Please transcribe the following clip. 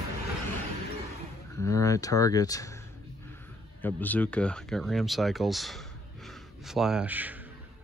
All right, Target. Got Bazooka, got Ram Cycles, Flash.